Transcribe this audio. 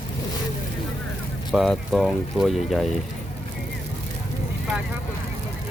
ปลาตองตัวใหญ่ๆ